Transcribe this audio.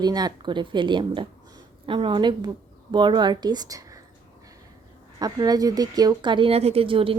Art করে ফেলি আমরা। আমরা অনেক বড় আর্টিস্ট। আপনারা যদি কেউ কারিনা থেকে জরিন।